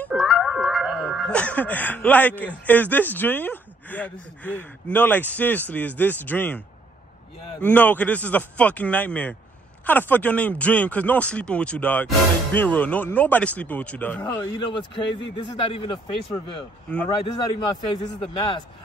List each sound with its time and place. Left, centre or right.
0.0 s music: centre
7.6 s a man's voice: centre